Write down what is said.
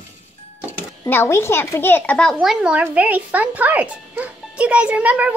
Now we can't forget about one more very fun part. Do you guys remember